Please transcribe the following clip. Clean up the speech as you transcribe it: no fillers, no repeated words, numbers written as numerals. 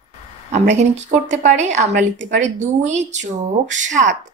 আমরা এখানে কি করতে পারি? আমরা লিখতে পারি 2 যোগ 7।